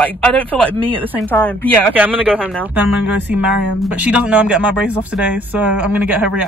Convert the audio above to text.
Like, I don't feel like me at the same time. Yeah, okay, I'm gonna go home now. Then I'm gonna go see Mariam, but she doesn't know I'm getting my braces off today, so I'm gonna get her reaction.